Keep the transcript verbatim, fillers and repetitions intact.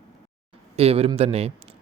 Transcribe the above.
ഏവരും തന്നെ.